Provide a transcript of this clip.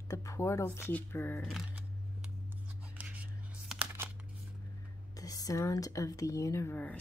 The Portal Keeper. The sound of the universe.